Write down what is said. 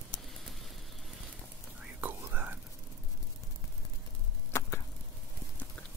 Are you cool with that? Okay.